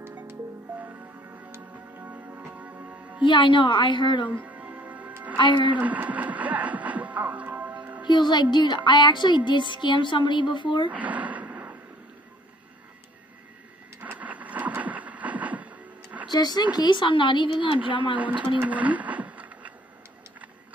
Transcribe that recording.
Yeah, I know. I heard him. I heard him. He was like, dude, I actually did scam somebody before. Just in case, I'm not even gonna drop my 121.